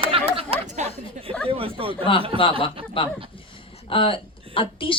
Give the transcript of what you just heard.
ते मस्त होतं. वा वा वा वा. अतिशय.